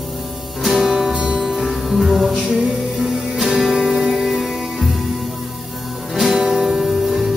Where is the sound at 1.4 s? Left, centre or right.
Centre.